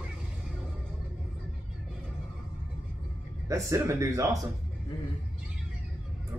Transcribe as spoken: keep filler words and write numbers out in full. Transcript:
That cinnamon dude's awesome. Mm-hmm.